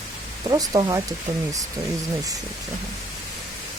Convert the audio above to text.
Просто гатять по місту і знищують його.